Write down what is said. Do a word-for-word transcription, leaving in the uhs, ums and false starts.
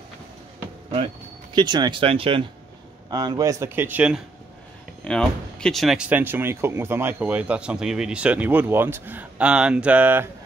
Right, kitchen extension. And where's the kitchen? You know, kitchen extension when you're cooking with a microwave, that's something you really certainly would want. And uh,